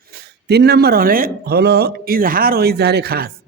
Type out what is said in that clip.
3 নম্বর হলো ইজহার ও ইজহারে খাস।